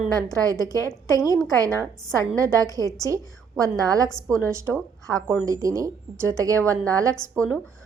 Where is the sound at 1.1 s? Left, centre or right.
Centre.